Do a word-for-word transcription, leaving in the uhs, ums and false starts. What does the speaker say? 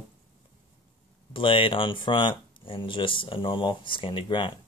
Blade on front and just a normal Scandi grind.